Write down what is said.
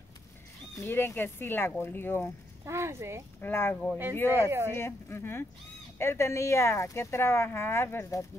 Miren que sí la goleó. Ah, sí. La goleó así. Él tenía que trabajar, ¿verdad?